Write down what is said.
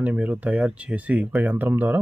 మీరు తయారు చేసి ఒక యంత్రం ద్వారా.